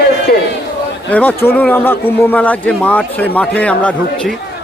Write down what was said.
এবার চলুন আমরা কুম্ভ মেলার যে মাঠ, সেই মাঠে আমরা ঢুকছি।